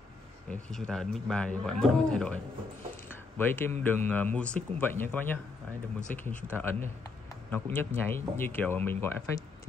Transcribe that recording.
Đấy, khi chúng ta ấn mic 3 thì gọi mode mới thay đổi. Với cái đường music cũng vậy nhé các bác nhé. Đấy, đường music khi chúng ta ấn này, nó cũng nhấp nháy như kiểu mình gọi effect.